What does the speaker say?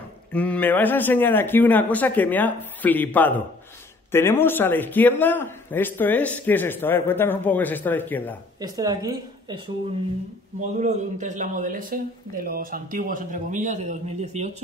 Me vas a enseñar aquí una cosa que me ha flipado. Tenemos a la izquierda, esto es, ¿qué es esto? A ver, cuéntanos un poco qué es esto a la izquierda. Este de aquí es un módulo de un Tesla Model S, de los antiguos, entre comillas, de 2018.